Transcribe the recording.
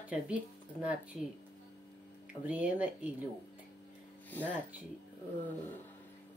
Će biti, znači, vrijeme i ljudi. Znači,